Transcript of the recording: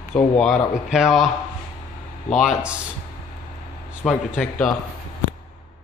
It's all wired up with power, lights, smoke detector.